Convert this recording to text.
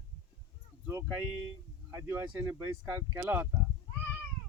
जो काही आदिवासीने बहिष्कार केला होता.